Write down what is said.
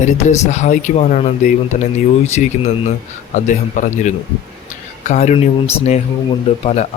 ദരിദ്രരെ സഹായിക്കുവാനാണ് ദൈവം തന്നെ നിയോഗിച്ചിരിക്കുന്നതെന്ന് അദ്ദേഹം പറഞ്ഞിരുന്നു. കാരുണ്യവും സ്നേഹവും കൊണ്ട് പല